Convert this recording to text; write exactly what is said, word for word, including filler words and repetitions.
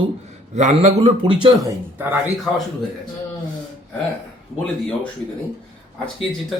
রান্নাগুলোর পরিচয় হয়নি, তার আগেই খাওয়া শুরু হয়ে গেছে। হ্যাঁ, বলে দিই, অসুবিধা নেই। আজকে যেটা।